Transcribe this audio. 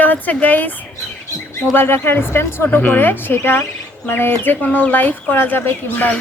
হচ্ছে guys mobile রাখার stand ছোট করে, সেটা মানে যে কোনো লাইভ করা যাবে কিংবা।